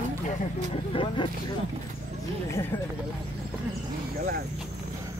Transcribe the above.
Galan.